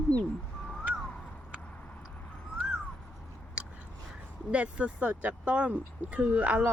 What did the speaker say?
เด็ดสดๆจากต้นคืออร่อย